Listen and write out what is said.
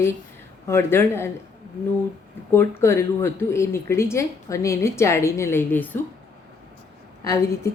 હળદરનું કોટ કરેલું હતું એ નીકળી જાય અને એને ચાળીને લઈ લઈશું. આવી રીતે.